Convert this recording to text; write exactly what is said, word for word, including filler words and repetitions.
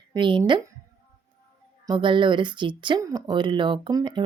വീണ്ടും മുകളിൽ ഒരു സ്റ്റിച്ചും ഒരു ലോക്കും.